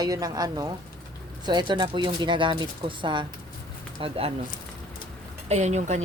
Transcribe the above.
Ng ano. So, ito na po yung ginagamit ko sa pag ano. Ayan yung kanina.